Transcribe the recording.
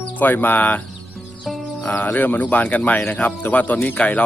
ค่อยมา เริ่มอนุบาลกันใหม่นะครับ แต่ว่าตอนนี้ไก่เรา